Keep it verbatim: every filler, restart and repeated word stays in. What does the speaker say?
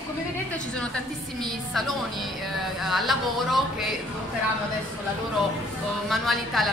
Come vedete ci sono tantissimi saloni eh, al lavoro che porteranno adesso la loro eh, manualità, la